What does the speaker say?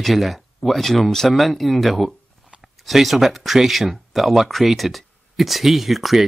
Ajala wa ajalun musamman indahu. So he's talking about creation, that Allah created. It's He who created.